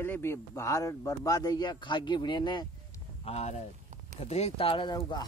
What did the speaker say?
भी बाहर बर्बाद है गया, खागी बने ने। और खतरे ताले।